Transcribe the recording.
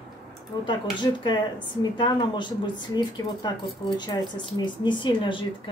Вот так вот жидкая сметана, может быть, сливки. Вот так вот получается смесь. Не сильно жидкая.